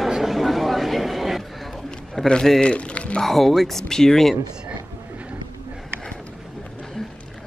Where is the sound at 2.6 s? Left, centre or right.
Left.